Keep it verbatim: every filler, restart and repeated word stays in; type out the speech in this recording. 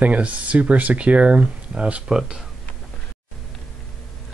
Thing is super secure. I just put